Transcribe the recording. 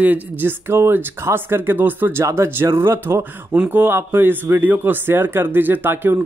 जिसको खास करके दोस्तों ज़्यादा ज़रूरत हो उनको आप इस वीडियो को शेयर कर दीजिए ताकि।